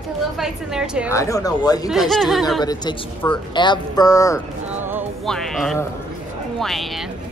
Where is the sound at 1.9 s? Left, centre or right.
Centre.